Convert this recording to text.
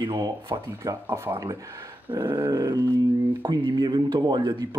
Fatica a farle. Quindi mi è venuta voglia di